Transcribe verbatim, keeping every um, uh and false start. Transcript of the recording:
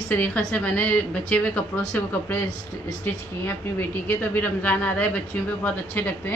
इस तरीके से मैंने बचे हुए कपड़ों से वो कपड़े स्टिच किए हैं अपनी बेटी के। तो अभी रमज़ान आ रहा है, बच्चियों पे बहुत अच्छे लगते हैं।